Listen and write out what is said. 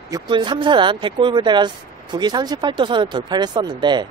육군 3사단 백골부대가 북위 38도선을 돌파를 했었는데,